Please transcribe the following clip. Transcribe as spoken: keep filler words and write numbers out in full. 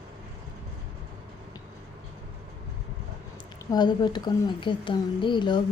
మూత పెట్టుకొని మగ్గిద్దామండి. ఈలోపు.